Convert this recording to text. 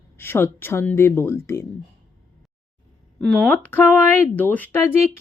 স্বচ্ছন্দে বলতেন। মদ খাওয়ায় দোষটা যে।